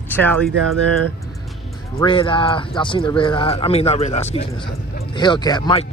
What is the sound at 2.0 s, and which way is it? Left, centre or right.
Speech, centre.